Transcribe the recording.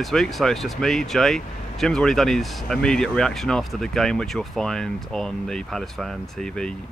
This week, so it's just me, Jay. Jim's already done his immediate reaction after the game, which you'll find on the Palace Fan TV